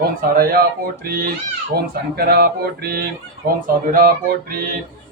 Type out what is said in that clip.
ஓம் சடையா போற்றி. ஓம் சங்கரா போற்றி. ஓம் சதுரா போற்றி.